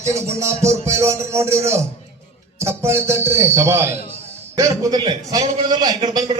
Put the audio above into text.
ಗುನ್ನಾಪುರ್ ಪೈಲ್ವಾನ್ರು ನೋಡ್ರಿ ಇವ್ರು, ಚಪ್ಪಾಳೆ ತಟ್ರಿ. ಶಬಾಷ್. ಕುಂದ್ರಲಿ, ಸಾಲ ಕುಂದ್ರಲ್ಲ, ಈ ಕಡೆ ಬಂದ್ಬಿಡ್ರಿ.